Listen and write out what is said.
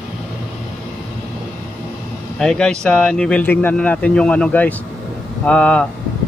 Ay guys, ni-welding na natin yung ano guys.